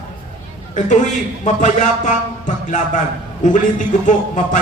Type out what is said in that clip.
Ito'y mapayapang paglaban. Uulitin ko po, mapayapang.